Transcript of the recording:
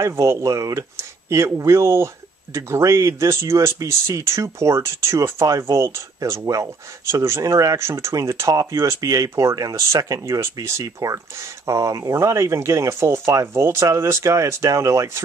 5-volt load, it will degrade this USB-C 2 port to a 5 volt as well. So there's an interaction between the top USB-A port and the second USB-C port. We're not even getting a full 5 volts out of this guy. It's down to like